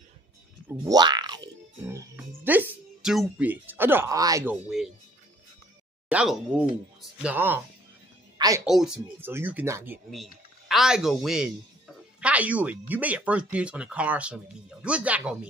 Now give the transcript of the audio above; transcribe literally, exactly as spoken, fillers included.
Why? This stupid. I thought I go win. I go lose. Nuh-uh. I ultimate, so you cannot get me. I go win. How you you made your first appearance on the car sermon video. What's that gonna mean?